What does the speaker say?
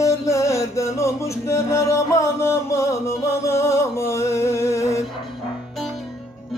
Derler, del olmuş derler, aman aman aman aman.